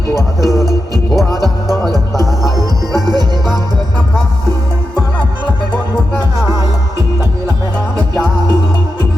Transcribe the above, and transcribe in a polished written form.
ตัวเธอหัวฉันก็ยอมตายรักพี่บางเถิดน้ำคำมาลำและเป็นคนพูดง่ายใจละไปหาแม่ยา